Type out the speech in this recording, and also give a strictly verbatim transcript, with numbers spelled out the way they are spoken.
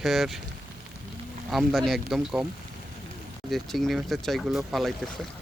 এর আমদানি একদম কম। যে চিংড়ি মাছের চাইগুলো ফালাইতেছে।